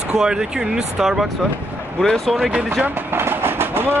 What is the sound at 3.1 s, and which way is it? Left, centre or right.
Train, right.